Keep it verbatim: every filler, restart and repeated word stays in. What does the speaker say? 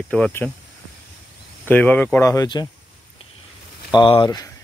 দেখতে পাচ্ছেন। তো এইভাবে করা হয়েছে। আর।